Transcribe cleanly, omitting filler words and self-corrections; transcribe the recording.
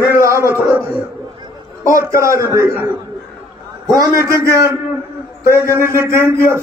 भीड़ रहा, थोड़ा थी, बहुत करारी भीड़। हुआँ मीटिंग किए तो एक जने लिख दीन कि अब।